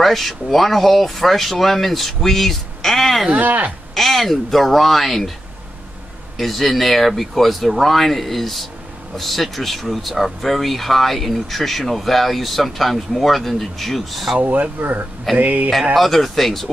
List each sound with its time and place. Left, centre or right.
0.0 s speech: centre
3.3 s speech: right
3.9 s speech: centre
6.3 s speech: centre
14.4 s speech: right
15.9 s speech: centre